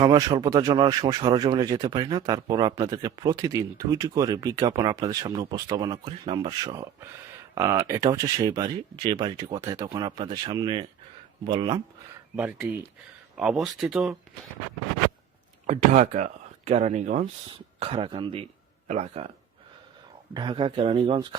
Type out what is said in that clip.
সময় স্বল্পতার জন্য অনেক সময় সরজমিনে যেতে পারি না, তারপর আপনাদেরকে প্রতিদিন দুইটি করে বিজ্ঞাপন আপনাদের সামনে উপস্থাপনা করি নাম্বার সহ। আর এটা হচ্ছে সেই বাড়ি, যে বাড়িটি কথায় তখন আপনাদের সামনে বললাম। বাড়িটি অবস্থিত ঢাকা কেরানীগঞ্জ খারাকান্দি এলাকা। ঢাকা কেরানীগঞ্জ।